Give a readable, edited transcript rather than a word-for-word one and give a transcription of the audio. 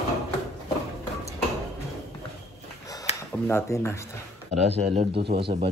अब बनाते हैं नाश्ता। हरा सैलड तो थोड़ा सा।